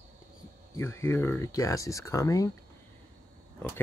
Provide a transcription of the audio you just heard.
You hear the gas is coming. Okay.